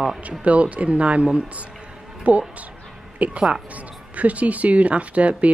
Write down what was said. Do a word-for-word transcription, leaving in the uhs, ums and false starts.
Arch built in nine months, but it collapsed pretty soon after being.